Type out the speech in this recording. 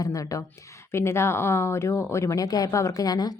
കേട്ടോ. പിന്നെ ഇതാ ഒരു 1 മണിയൊക്കെ ആയപ്പോൾ അവർക്ക് ഞാൻ